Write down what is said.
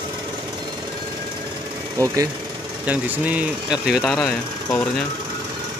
Oke, yang di sini RDW Tara ya, powernya.